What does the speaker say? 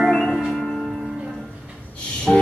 (no speech)